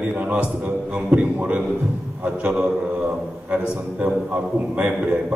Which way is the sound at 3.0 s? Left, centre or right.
Centre.